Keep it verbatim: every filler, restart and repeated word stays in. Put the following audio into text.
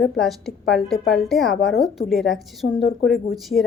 Plastic পাল্টে পাল্টে আবারও তুলে রাখছি, সুন্দর করে গুছিয়ে।